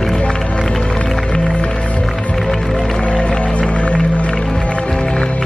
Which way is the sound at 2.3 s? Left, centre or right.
Centre.